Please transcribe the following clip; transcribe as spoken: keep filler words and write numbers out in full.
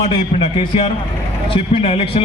మాట చెప్పిండా కేసీఆర్? చెప్పిండా ఎలక్షన్?